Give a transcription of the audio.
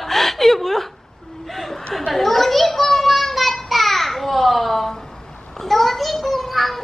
이게 뭐야? 놀이공원 같다. 우와. 놀이공원.